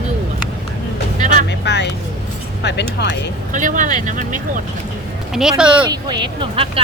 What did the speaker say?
อยู่อะได้ปะ ไม่ไป หอยเป็นหอย เขาเรียกว่าอะไรนะ มันไม่โหด อันนี้คือ request ขนมผักกา